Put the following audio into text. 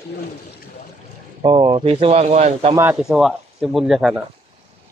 Oo, sisuwa kuwan, kamatis, suwa, sibuyas sana.